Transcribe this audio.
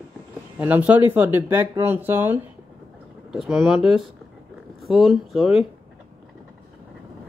And I'm sorry for the background sound. That's my mother's phone, sorry.